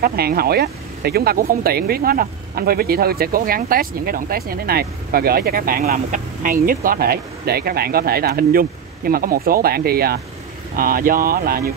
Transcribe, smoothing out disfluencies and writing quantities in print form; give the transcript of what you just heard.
Khách hàng hỏi á, thì chúng ta cũng không tiện biết hết đâu. Anh Phi với chị Thư sẽ cố gắng test những cái đoạn test như thế này và gửi cho các bạn là một cách hay nhất có thể để các bạn có thể là hình dung. Nhưng mà có một số bạn thì do là nhiều.